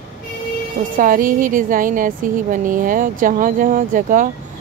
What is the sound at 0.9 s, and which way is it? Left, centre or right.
Speech, right.